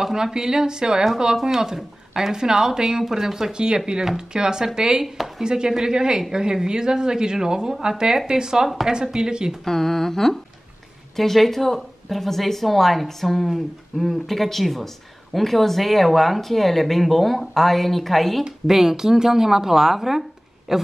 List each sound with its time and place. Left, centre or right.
0.0 s speech: centre
3.5 s speech: right
5.0 s a woman's voice: centre
5.4 s speech: centre
8.6 s a woman's voice: centre
8.9 s speech: centre
9.7 s a woman's voice: centre
18.7 s speech: centre